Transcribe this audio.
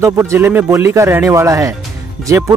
माधोपुर जिले में बोली का रहने वाला है। जयपुर।